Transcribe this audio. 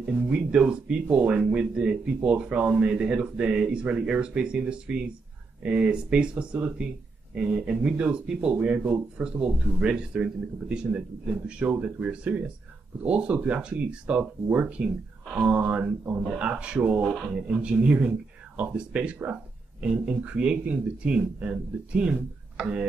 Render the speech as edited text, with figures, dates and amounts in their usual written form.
And with those people and with the people from the head of the Israeli Aerospace Industries space facility, and with those people, we are able, first of all, to register into the competition and to show that we are serious, but also to actually start working on the actual engineering of the spacecraft and creating the team. And the team